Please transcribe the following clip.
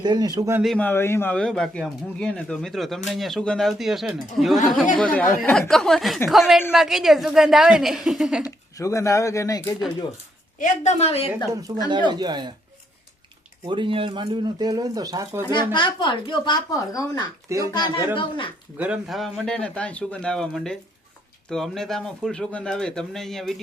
તેલની સુગંધ એમ આવે, એમ આવે. બાકી આમ હું કહે ને તો મિત્રો, તમને અહીંયા સુગંધ આવતી હશે ને? જો તો સુગંધ આવે. કમેન્ટમાં કહેજો, સુગંધ આવે ને? સુગંધ આવે કે નહીં કેજો જો. એકદમ આવે, એકદમ. એકદમ સુગંધ આવે. જો અહીંયા ઓરિજિનલ માંડવીનું તેલ હોય ને તો શાક અને વગેરે ને પાપડ જો, પાપડ ઘઉંના, તેલ ત્યાં ગરમ ચોખાના, ઘઉંના. ગરમ થવા માંડે ને ત્યાં સુગંધ આવવા માંડે. તો અમને તો આમાં ફૂલ સુગંધ આવે, તમને અહીંયા.